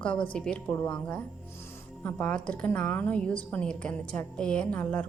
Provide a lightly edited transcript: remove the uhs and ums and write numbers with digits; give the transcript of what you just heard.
முக்கால்வாசி பேர் போடுவாங்க. நான் பார்த்துருக்கேன், நானும் யூஸ் பண்ணியிருக்கேன் அந்த சட்டையை. நல்லாயிருக்கும்.